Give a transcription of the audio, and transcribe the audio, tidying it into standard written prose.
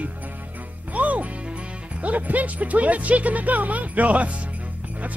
Oh, little pinch between the cheek and the gum, huh? No, that's.